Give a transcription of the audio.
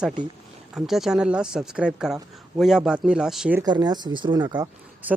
साठी आमच्या चॅनलला सबस्क्राईब करा व या बातमीला शेअर करण्यास विसरू नका.